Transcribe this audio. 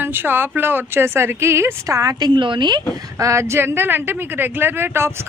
షాప్లో వచ్చేసరికి స్టార్టింగ్లోని జనరల్ అంటే మీకు regular wear tops.